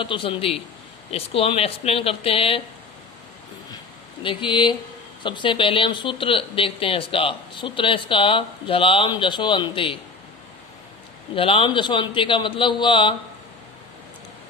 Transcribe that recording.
संधि। इसको हम एक्सप्लेन करते हैं। देखिए, सबसे पहले हम सूत्र देखते हैं। इसका सूत्र है इसका झलाम जशो अंते। झलाम जशो अंते का मतलब हुआ।